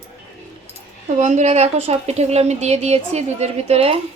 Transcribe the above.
তো বন্ধুরা দেখো সব পিঠেগুলো আমি দিয়ে দিয়েছি দুধের ভিতরে।